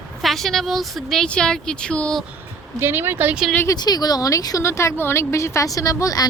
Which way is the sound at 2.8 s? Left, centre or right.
Right.